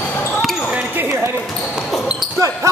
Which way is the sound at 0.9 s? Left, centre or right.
Right.